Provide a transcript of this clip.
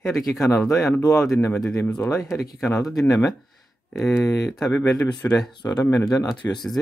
Her iki kanalda, yani dual dinleme dediğimiz olay, her iki kanalda dinleme. Tabi belli bir süre sonra menüden atıyor sizi.